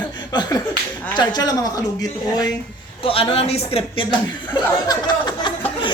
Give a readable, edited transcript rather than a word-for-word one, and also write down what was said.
Char-char lang, mga kalugit, oy. Kung ano lang ni scripted lang.